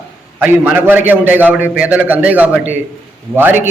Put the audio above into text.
అవి మన కొరకే ఉంటాయి కాబట్టి, పేదలకు అందాయి కాబట్టి వారికి.